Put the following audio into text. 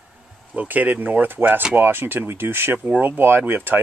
Located in Northwest Washington, we do ship worldwide. We have title.